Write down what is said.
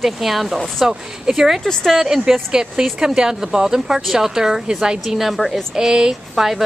To handle. So if you're interested in Biscuit, please come down to the Baldwin Park Shelter. His ID number is A50.